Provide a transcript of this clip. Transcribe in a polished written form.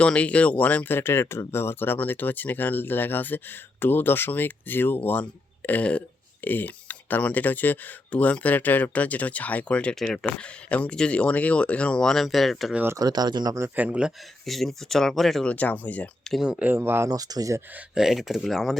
অনেকে 1 অ্যাম্পিয়ার একটা অ্যাডাপ্টার ব্যবহার করে। আপনারা দেখতে পাচ্ছেন এখানে লেখা আছে 2.01 এ, তার মানে এটা হচ্ছে 2 অ্যাম্পিয়ার একটা অ্যাডাপ্টার, যেটা হচ্ছে হাই কোয়ালিটি একটা অ্যাডাপ্টার। এমনকি যদি অনেকে এখানে 1 অ্যাম্পিয়ার অ্যাডাপ্টার ব্যবহার করে, তার জন্য আপনার ফ্যানগুলো কিছুদিন চলার পরে এটাগুলো জাম হয়ে যায় কিন্তু বা নষ্ট হয়ে যায় অ্যাডাপ্টারগুলো। আমাদের।